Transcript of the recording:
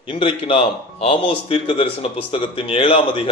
இன்றைக்கு நாம் ஆமோஸ் தீர்க்க தரிசன புஸ்தகத்தின் 7ஆம் அதிகாரத்தை.